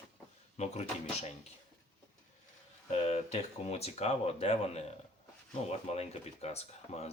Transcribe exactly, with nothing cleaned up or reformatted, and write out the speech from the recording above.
Ну, круті мішеньки. Е, тих, кому цікаво, де вони, ну, от маленька підказка. Магазин.